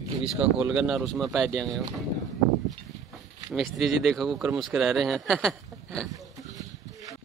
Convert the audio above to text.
इसका खोल कर ना और उसमें पै देंगे। मिस्त्री जी देखो कुकर मुस्कुरा रहे हैं।